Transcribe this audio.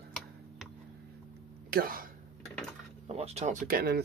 God, not much chance of getting anything.